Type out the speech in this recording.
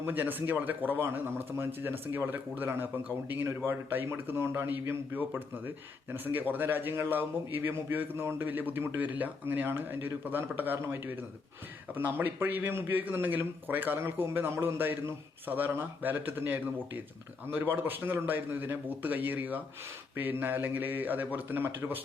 ജനസംഖ്യ വളരെ കുറവാണ്, നമ്മളെ സംബന്ധിച്ച് ജനസംഖ്യ വളരെ കൂടുതലാണ്. അപ്പം കൗണ്ടിങ്ങിന് ഒരുപാട് ടൈം എടുക്കുന്നതുകൊണ്ടാണ് EVM ഉപയോഗപ്പെടുത്തുന്നത്. ജനസംഖ്യ കുറഞ്ഞ രാജ്യങ്ങളിലാകുമ്പം EVM ഉപയോഗിക്കുന്നതുകൊണ്ട് വലിയ ബുദ്ധിമുട്ട് വരില്ല. അങ്ങനെയാണ് അതിന്റെ ഒരു പ്രധാനപ്പെട്ട കാരണമായിട്ട് വരുന്നത്. അപ്പം നമ്മളിപ്പോൾ EVM ഉപയോഗിക്കുന്നുണ്ടെങ്കിലും കുറേ കാലങ്ങൾക്ക് മുമ്പേ നമ്മളും എന്തായിരുന്നു, സാധാരണ ബാലറ്റ് തന്നെയായിരുന്നു വോട്ട് ചെയ്തിരുന്നത്. അന്ന് ഒരുപാട് പ്രശ്നങ്ങളുണ്ടായിരുന്നു ഇതിനെ, ബൂത്ത് കയ്യേറുക, പിന്നെ അല്ലെങ്കിൽ അതേപോലെ തന്നെ മറ്റൊരു പ്രശ്നം.